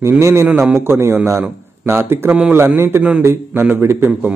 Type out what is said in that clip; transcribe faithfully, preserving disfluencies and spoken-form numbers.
నిన్నే నేను నమ్ముకొని ఉన్నాను. నా అతిక్రమములన్నింటి నుండి నన్ను విడిపింపుము.